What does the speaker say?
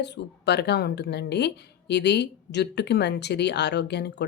సూపర్గా ఉంటుందండి. ఇది జుట్టుకి మంచిది, ఆరోగ్యానికి కూడా.